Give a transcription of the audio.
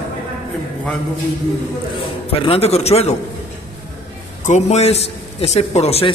Empujando muy duro. Fernando Corchuelo, ¿cómo es ese proceso?